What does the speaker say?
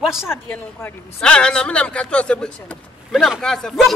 Wahyɛ adeɛ no nkwa deɛ. Ah, na me nam ka kyerɛ sɛ me nam ka sɛ.